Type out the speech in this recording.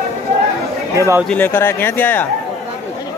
ये बाबूजी लेकर आए, ક્યાંથી આયા?